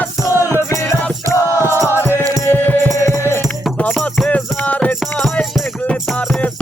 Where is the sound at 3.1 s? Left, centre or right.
Left.